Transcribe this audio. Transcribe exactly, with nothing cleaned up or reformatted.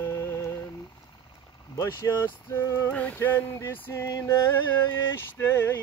Baş yastığı kendisine eş değil.